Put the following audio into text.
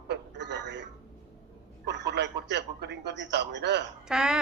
ก็ให้กดไลค์กดแชร์กดกระดิ่งกดติดตามให้เด้อ ค่ะ